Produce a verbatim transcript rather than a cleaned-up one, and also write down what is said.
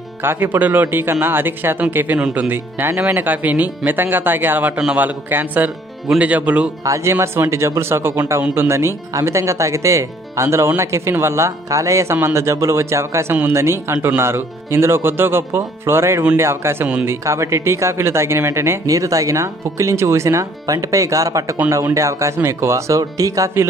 Coffee పొడిలో tea కన్నా అధిక శాతం కెఫిన్ ఉంటుంది. నాణ్యమైన కాఫీని మితంగా తాగే అలవాటున్న వాళ్ళకు క్యాన్సర్, గుండె జబ్బులు, ఆల్జీమర్స్ వంటి జబ్బులు సోకకుండా ఉంటుందని, అమితంగా తాగితే అందులో ఉన్న కెఫిన్ వల్ల కాలేయ సంబంధ జబ్బులు వచ్చే అవకాశం ఉందని అంటున్నారు. ఇందులో కొద్దో గొప్ప ఫ్లోరైడ్ ఉండే అవకాశం ఉంది. కాబట్టి టీ కాఫీలు తాగిన వెంటనే నీరు తాగినా, పుక్కిలించి ఊసినా పంటిపై గార పట్టకుండా ఉండే అవకాశం ఎక్కువ. సో టీ కాఫీలు.